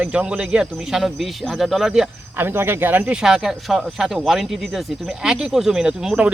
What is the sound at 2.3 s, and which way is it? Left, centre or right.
Speech, right.